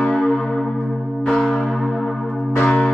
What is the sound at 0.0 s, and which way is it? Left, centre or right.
Church bell, centre.